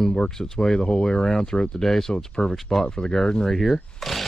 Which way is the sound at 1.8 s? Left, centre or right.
Centre.